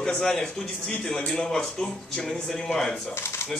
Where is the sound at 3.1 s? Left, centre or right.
Left.